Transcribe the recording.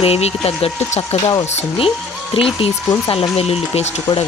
గ్రేవీకి తగ్గట్టు చక్కగా వస్తుంది. 3 టీ స్పూన్స్ అల్లం వెల్లుల్లి పేస్ట్ కూడా.